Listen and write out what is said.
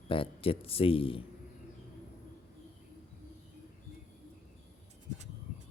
874